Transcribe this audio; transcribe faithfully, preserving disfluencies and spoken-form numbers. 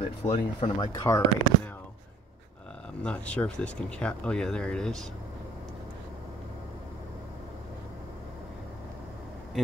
It floating in front of my car right now. Uh, I'm not sure if this can cap. Oh yeah, there it is.